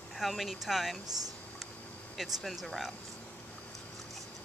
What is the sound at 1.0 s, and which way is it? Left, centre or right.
Speech, right.